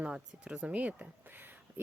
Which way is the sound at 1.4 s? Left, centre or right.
Right.